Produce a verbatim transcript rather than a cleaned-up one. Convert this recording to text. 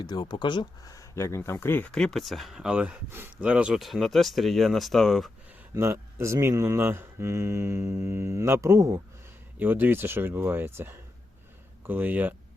Відео покажу, як він там кріпиться, але зараз от на тестері я наставив на змінну на напругу. І от дивіться, що відбувається. Коли я